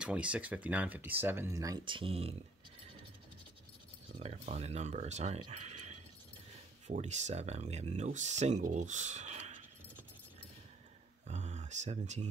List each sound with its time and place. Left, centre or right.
0.0 s speech: centre; by 2.3 s right
4.2 s speech: right
11.2 s a sound: right